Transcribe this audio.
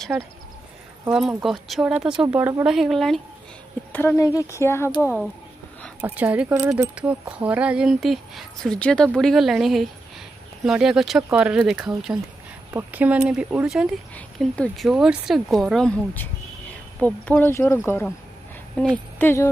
ଛାଡ଼େ। ଆଉ ଆମ ଗଛ ଗୁଡ଼ା ତ ସବୁ ବଡ଼ ବଡ଼ ହେଇଗଲାଣି, ଏଥର ନେଇକି ଖିଆ ହେବ। ଆଉ ଚାରିକଡ଼ରେ ଦେଖୁଥିବ ଖରା ଯେମିତି, ସୂର୍ଯ୍ୟ ତ ବୁଡ଼ିଗଲାଣି, ହେଇ ନଡ଼ିଆ ଗଛ କରରେ ଦେଖାଯାଉଛନ୍ତି, ପକ୍ଷୀମାନେ ବି ଉଡ଼ୁଛନ୍ତି, କିନ୍ତୁ ଜୋରସେ ଗରମ ହେଉଛି, ପ୍ରବଳ ଜୋର ଗରମ, ମାନେ ଏତେ ଜୋର।